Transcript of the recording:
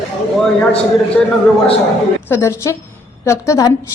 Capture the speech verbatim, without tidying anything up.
व या शिबिराचे नववे वर्ष आहे. सदरचे रक्तदान.